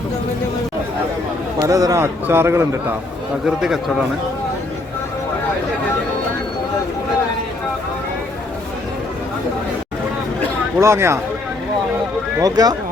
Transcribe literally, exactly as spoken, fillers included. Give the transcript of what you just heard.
പലതരം അച്ചാറുകളുണ്ട് കേട്ടോ. തകൃതി കച്ചവടമാണ്. പുള വാങ്ങിയാ നോക്കുക.